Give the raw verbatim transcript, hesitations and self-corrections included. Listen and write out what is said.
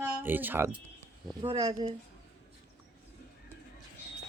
এই ছাদ। ধরে আছে।